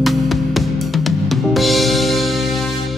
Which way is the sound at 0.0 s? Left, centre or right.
Centre.